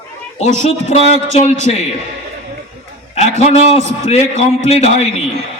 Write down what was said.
ওষুধ প্রয়োগ চলছে, এখনো স্প্রে কমপ্লিট হয়নি।